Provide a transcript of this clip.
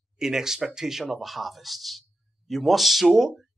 in expectation of a harvest. You must sow.